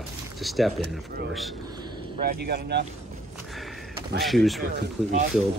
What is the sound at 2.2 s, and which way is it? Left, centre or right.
Speech, right.